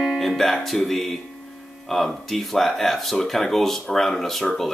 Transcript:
And back to the D flat F. So it kind of goes around in a circle.